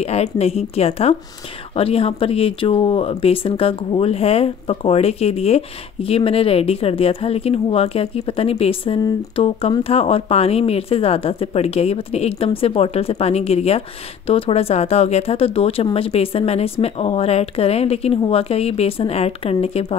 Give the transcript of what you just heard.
Add नहीं किया था। और यहाँ पर ये जो बेसन का घोल है पकौड़े के लिए, ये मैंने रेडी कर दिया था। लेकिन हुआ क्या कि पता नहीं बेसन तो कम था और पानी मेरे से ज़्यादा से पड़ गया। ये पता नहीं एकदम से बॉटल से पानी गिर गया तो थोड़ा ज़्यादा हो गया था। तो 2 चम्मच बेसन मैंने इसमें और ऐड करे। लेकिन हुआ क्या, ये बेसन ऐड करने के बाद।